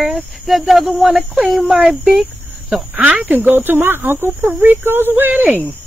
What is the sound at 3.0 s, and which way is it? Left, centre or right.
Speech, right.